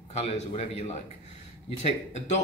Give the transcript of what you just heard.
Colours or whatever you like. You take a dot.